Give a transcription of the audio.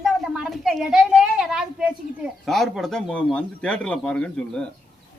வந்த மறந்துட்ட இடையிலே ஏதாவது பேசிக்கிட்டு. சார் படத்தை வந்து தேட்டரில் பாருங்கன்னு சொல்லு.